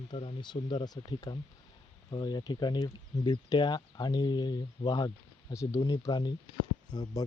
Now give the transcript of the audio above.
आणि सुंदर असं ठिकाण. या ठिकाणी बिबट्या आणि वाघ असे दोन्ही प्राणी.